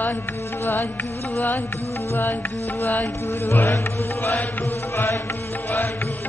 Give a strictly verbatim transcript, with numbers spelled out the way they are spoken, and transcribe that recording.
Waheguru Waheguru Waheguru Waheguru. Waheguru.